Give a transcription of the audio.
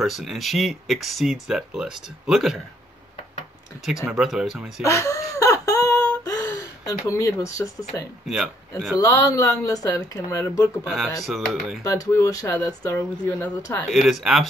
Person, and she exceeds that list. Look at her. It takes my breath away every time I see her. And for me, it was just the same. It's a long, long list. I can write a book about that. Absolutely. But we will share that story with you another time. It is absolutely.